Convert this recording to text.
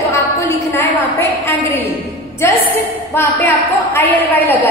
तो आपको लिखना है वहां पे एंग्रीली, जस्ट वहां पे आपको ILY लगा।